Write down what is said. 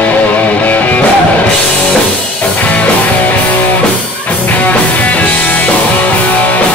(no speech)